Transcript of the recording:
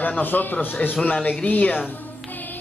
Para nosotros es una alegría.